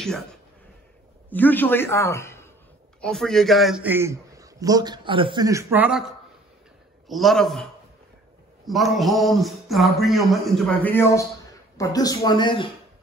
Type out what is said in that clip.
Yet. Usually I offer you guys a look at a finished product. A lot of model homes that I bring you into my videos, but this one is